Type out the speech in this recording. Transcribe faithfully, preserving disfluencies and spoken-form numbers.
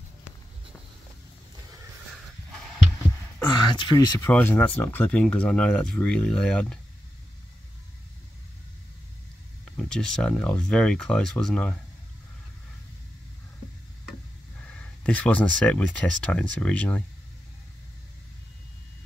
It's pretty surprising that's not clipping, because I know that's really loud. We're just starting, I was very close, wasn't I? This wasn't set with test tones originally.